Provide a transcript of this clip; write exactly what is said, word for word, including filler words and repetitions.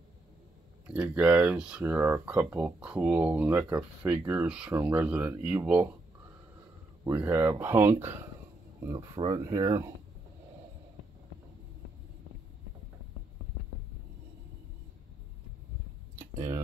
You guys, here are a couple cool NECA figures from Resident Evil. We have Hunk in the front here. And